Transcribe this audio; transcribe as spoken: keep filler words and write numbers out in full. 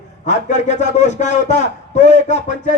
हातगडक्याचा दोष काय होता? तो एका पंचायत.